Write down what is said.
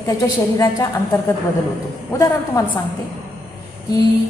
त्याच्या शरीराच्या अंतर्गत बदल होतो. उदाहरण तुम्हाला सांगते की.